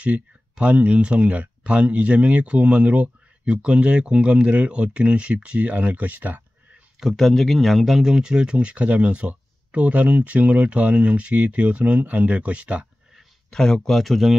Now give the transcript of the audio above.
반윤석열, 반이재명의 구호만으로 유권자의 공감대를 얻기는 쉽지 않을 것이다. 극단적인 양당 정치를 종식하자면서 또 다른 증오를 더하는 형식이 되어서는 안 될 것이다. 타협과 조정의